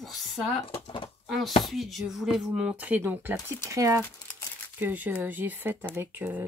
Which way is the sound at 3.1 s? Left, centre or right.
Right.